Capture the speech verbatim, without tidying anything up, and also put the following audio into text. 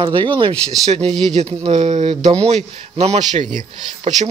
Ардайонович сегодня едет э, домой на машине. Почему?